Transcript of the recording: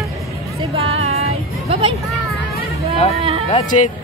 Say bye. Bye-bye. That's it.